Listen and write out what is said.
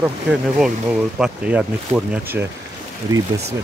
Ne volim ovo pate, jadne kornjače, ribe, sve.